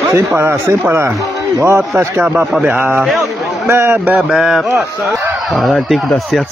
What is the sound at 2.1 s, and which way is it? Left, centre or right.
Speech, centre.